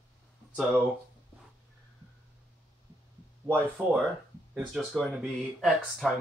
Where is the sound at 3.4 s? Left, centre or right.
Centre.